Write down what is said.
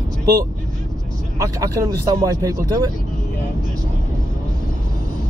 But I can understand why people do it. Yeah.